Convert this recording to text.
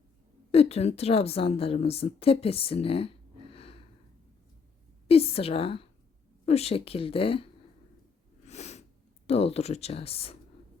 Bütün trabzanlarımızın tepesini bir sıra bu şekilde dolduracağız.